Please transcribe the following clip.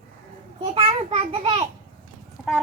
సీతారం పెద్దదే.